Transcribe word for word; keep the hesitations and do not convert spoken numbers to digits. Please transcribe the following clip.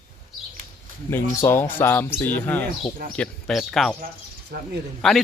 หนึ่งสองสามสี่ห้าหกเจ็ดแปดเก้า อันนี้